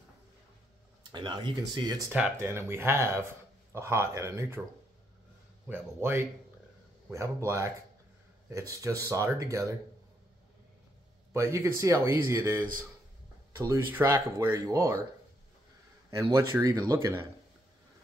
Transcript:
And now you can see it's tapped in, and we have a hot and a neutral. We have a white, we have a black. It's just soldered together. But you can see how easy it is to lose track of where you are and what you're even looking at.